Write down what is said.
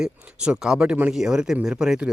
so కాబట్టి మనకి ఎవరైతే మిరప రైతులు